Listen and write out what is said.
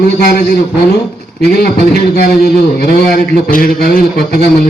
9 కాలేజీలు పోను, మిగిలిన 17 కాలేజీలు 26లో 17 కాలేజీలు కొత్తగా మళ్ళీ.